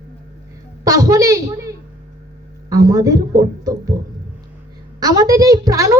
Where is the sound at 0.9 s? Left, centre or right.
Centre.